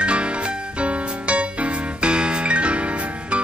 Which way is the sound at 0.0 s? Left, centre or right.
Right.